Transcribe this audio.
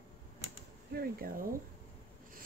Here we go.